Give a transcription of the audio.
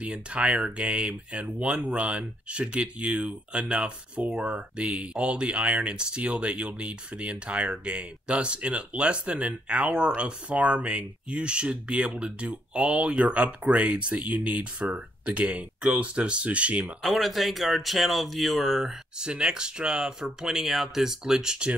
the entire game, and one run should get you enough for all the iron and steel that you'll need for the entire game. Thus, in less than an hour of farming, you should be able to do all your upgrades that you need for the game, Ghost of Tsushima. I want to thank our channel viewer, Sinextra, for pointing out this glitch to